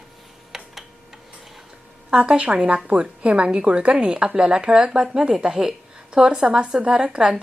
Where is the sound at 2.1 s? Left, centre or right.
Right.